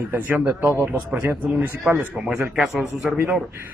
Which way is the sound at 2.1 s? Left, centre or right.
Centre.